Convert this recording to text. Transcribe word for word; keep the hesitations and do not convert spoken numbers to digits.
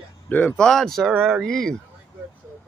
Doing fine, sir. How are you?